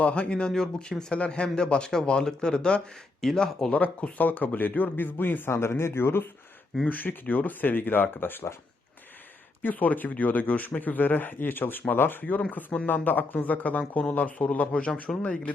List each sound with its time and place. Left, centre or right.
0.0 s speech: left
3.7 s speech: left
5.5 s speech: left
6.8 s speech: left
9.6 s speech: left
12.2 s speech: left